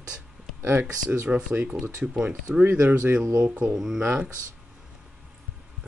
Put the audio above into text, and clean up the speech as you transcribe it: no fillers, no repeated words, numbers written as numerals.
X is roughly equal to 2.3, there's a local max.